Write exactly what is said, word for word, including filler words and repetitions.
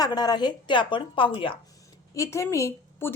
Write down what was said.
लागणार आहे ते आपण पाहूया. इथे मी.